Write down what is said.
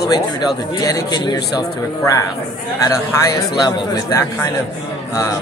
The way through adulthood, dedicating yourself to a craft at a highest level with that kind of